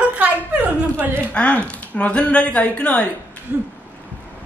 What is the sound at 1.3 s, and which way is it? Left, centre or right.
Speech, left.